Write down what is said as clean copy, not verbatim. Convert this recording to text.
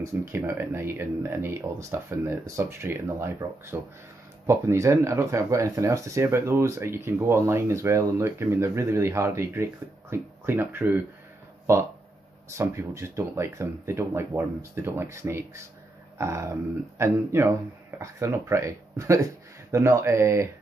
And came out at night and ate all the stuff in the substrate and the live rock. So popping these in. I don't think I've got anything else to say about those. You can go online as well and look. I mean, they're really, really hardy, great clean-up crew, but some people just don't like them. They don't like worms. They don't like snakes. And, you know, they're not pretty. They're not.